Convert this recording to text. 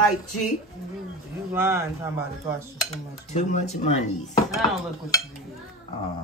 Like cheap. You lying talking about it cost you too much. Too much money. I don't look what you did. Oh.